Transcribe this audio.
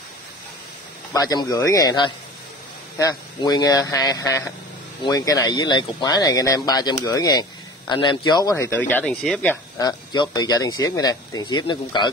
350.000 thôi ha. Nguyên cái này với lại cục máy này anh em 350.000. Anh em chốt thì tự trả tiền ship nha. Chốt tự trả tiền ship nha đây, tiền ship nó cũng cỡ.